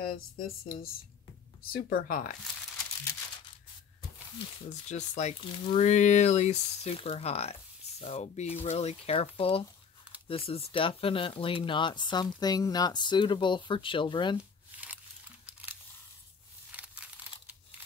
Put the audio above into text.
Because this is super hot. This is just like really super hot. So be really careful. This is definitely not something not suitable for children.